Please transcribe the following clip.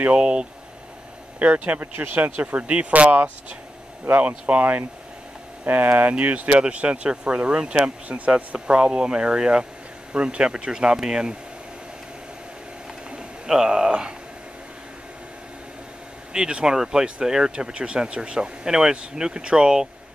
The old air temperature sensor for defrost, that one's fine, and use the other sensor for the room temp since that's the problem area. Room temperature's not being you just want to replace the air temperature sensor. So anyways, new control.